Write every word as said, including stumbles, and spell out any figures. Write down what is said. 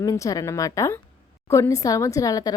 నిర్మించారన్నమాట. కొన్ని సంవత్సరాల తర్వాత.